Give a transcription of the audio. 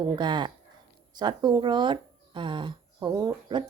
งกะ ซอสปรุงรส ผงรส